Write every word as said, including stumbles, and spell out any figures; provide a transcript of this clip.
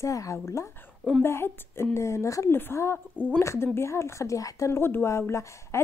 ساعة ولا، ومن بعد نغلفها ونخدم بها، نخليها حتى الغدوه ولا.